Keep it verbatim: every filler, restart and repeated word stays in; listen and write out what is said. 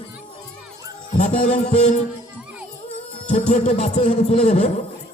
খাতা এবং পেন ছোট্ট ছোট্ট বাচ্চাদের হাতে তুলে দেবো।